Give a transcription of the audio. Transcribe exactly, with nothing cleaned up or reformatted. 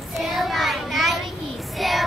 Sail by night, he sailed.